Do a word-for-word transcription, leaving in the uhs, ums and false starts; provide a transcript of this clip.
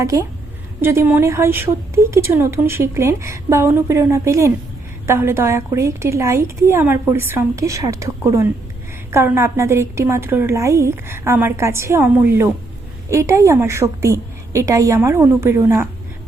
লাগে, যদি মনে হয় সত্যিই কিছু নতুন শিখলেন বা অনুপ্রেরণা পেলেন, তাহলে দয়া করে একটি লাইক দিয়ে আমার পরিশ্রমকে সার্থক করুন, কারণ আপনাদের একটি মাত্র লাইক আমার কাছে অমূল্য। এটাই আমার শক্তি, এটাই আমার অনুপ্রেরণা।